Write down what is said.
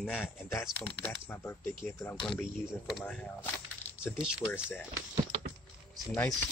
That, and that's my birthday gift that I'm going to be using for my house. It's a dishware set. It's a nice.